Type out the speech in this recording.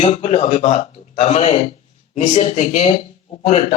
বিয়োগ করলে হবে 72। তার মানে নিচের থেকে উপরেরটা।